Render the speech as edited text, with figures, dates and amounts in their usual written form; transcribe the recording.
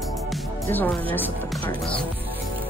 Just want to mess up the cards.